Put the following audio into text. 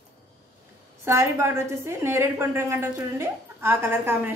Sari border వచ్చేసి నేరేడు పండు రంగు అంటారు చూడండి, ఆ కలర్ కాంబినేషన్.